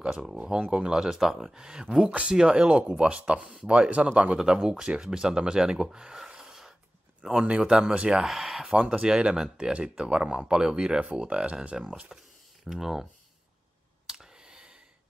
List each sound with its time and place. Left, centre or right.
0.0 s speech: centre
7.4 s speech: right
8.2 s speech: centre
8.6 s speech: right; by 13.1 s centre
14.0 s clicking: centre